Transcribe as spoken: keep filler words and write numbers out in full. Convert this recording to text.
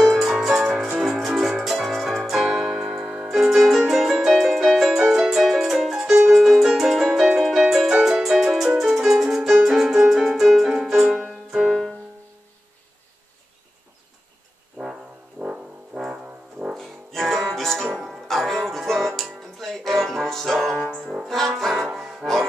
You go to school, I go to work and play Elmo's song. Ha ha. While